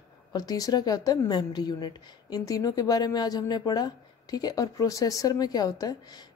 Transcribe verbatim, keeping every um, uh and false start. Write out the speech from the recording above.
और तीसरा क्या होता है? Memory unit. इन तीनों के बारे में आज हमने पढ़ा, ठीक है। और प्रोसेसर में क्या होता है?